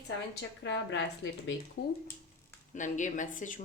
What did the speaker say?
Seven ಚಕ್ರ bracelet ಬೇಕು ನನಗೆ, ಮೆಸೇಜ್.